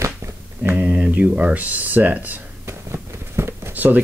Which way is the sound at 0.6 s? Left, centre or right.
Right.